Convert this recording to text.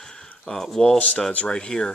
wall studs right here.